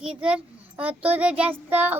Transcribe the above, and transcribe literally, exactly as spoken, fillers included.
की जर तो जर जास्त.